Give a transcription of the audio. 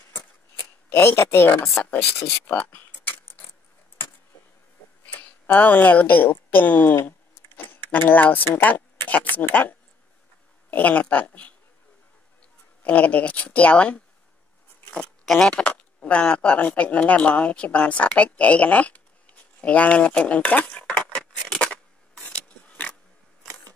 Kaei kata ba sah poi shithi shapoh. Oh, une u dei u pin ban law SIM card, thep SIM card. Kaei kane pat? Kane ka dei ka chutia wan. Kane pat ba nga kwah ban peit mynne, ba nga ong ïa phi ba ngan sa peit kaei kane. Ïa ngin ïa peit mynta.